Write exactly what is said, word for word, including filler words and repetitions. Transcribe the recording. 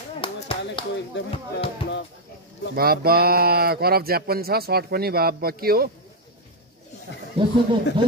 बाबा करब ज्याप पनि छ, सर्ट पनि बाबा के हो।